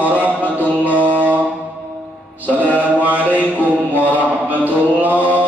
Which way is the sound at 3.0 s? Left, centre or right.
Right.